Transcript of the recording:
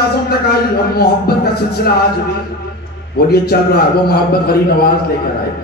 आज़म तक आई और मोहब्बत का सिलसिला आज भी बोलिए चल रहा है। वो मोहब्बत गरीब नवाज लेकर आए।